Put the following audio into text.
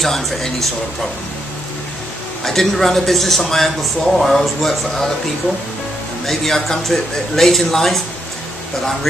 Time for any sort of problem. I didn't run a business on my own before. I always worked for other people, and maybe I've come to it late in life, but I'm